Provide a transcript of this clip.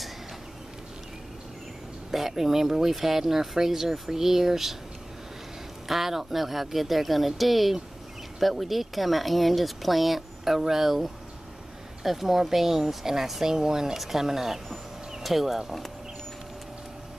That, remember, we've had in our freezer for years. I don't know how good they're going to do, but we did come out here and just plant a row of more beans, and I see one that's coming up. Two of them.